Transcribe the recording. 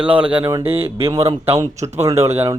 జిల్లా వాళ్ళు కానివ్వండి, భీమవరం టౌన్ చుట్టుపక్కల ఉండే వాళ్ళు కానివ్వండి.